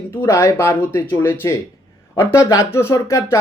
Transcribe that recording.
কিন্তু রায় বার হতে চলেছে। অর্থাৎ রাজ্য সরকার।